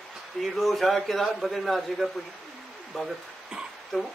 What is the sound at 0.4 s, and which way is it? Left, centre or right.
A man's voice, centre.